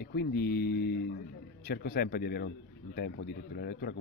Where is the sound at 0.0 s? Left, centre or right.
Left.